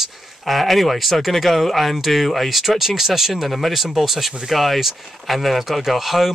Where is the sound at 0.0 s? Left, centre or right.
Centre.